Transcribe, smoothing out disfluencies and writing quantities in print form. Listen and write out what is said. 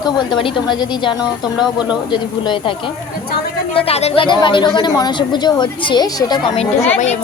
বলতে পারি, তোমরা যদি জানো তোমরাও বলো যদি ভুল হয়ে থাকে। তো কাদের কাদের বাড়ির ওখানে মনসা পুজো হচ্ছে সেটা কমেন্টে সবাই।